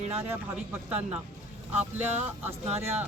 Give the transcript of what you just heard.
येणाऱ्या भाविक भक्तांना आपल्या असणाऱ्या.